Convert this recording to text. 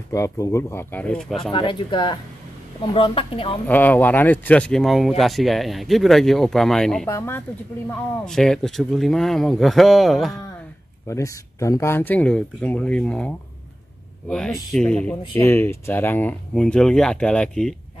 Bawah bonggol, wah, akarnya juga sampai. Akarnya juga memberontak ini, Om. Oh, warnanya jos iki mau mutasi kayaknya. Iki piro iki Obama ini? Obama 75, Om. C 75 monggo. Wah, bonus dan pancing lho 75. Wah, iki Bonus, banyak bonus ya. Iki jarang muncul, iki ada lagi.